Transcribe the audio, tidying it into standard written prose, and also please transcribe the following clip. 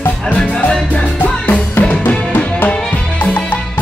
Arranca.